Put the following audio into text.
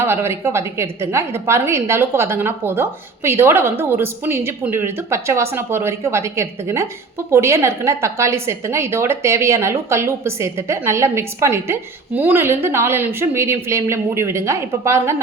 வர வரைக்கும் வதக்கி எடுத்துங்க. இதை பாருங்கள், இந்த அளவுக்கு வதங்கினா போதும். இப்போ இதோட வந்து ஒரு ஸ்பூன் இஞ்சி பூண்டு விழுது பச்சை வாசனை போகிற வரைக்கும் வதக்கி எடுத்துக்கின்னு இப்போ பொடியாக நறுக்குன தக்காளி சேர்த்துங்க. இதோட தேவையான அளவு கல் உப்பு சேர்த்துட்டு நல்லா மிக்ஸ் பண்ணிவிட்டு 3லேருந்து 4 நிமிஷம் மீடியம் ஃப்ளேமில் மூடி விடுங்க. இப்போ பாருங்கள்,